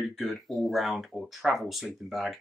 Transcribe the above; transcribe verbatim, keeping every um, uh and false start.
Good all-round or travel sleeping bag.